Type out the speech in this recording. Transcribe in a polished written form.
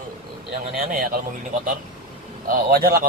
Yang aneh-aneh ya kalau mobil ini kotor. Wajar lah.